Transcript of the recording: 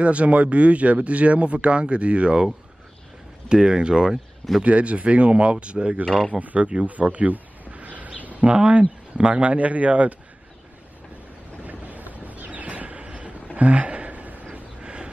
Dat ze een mooi buurtje hebben. Het is hier helemaal verkankerd hier zo. Teringzooi. Dan loopt die hele zijn vinger omhoog te steken. Zo van fuck you, fuck you. Nee, maakt mij echt niet uit.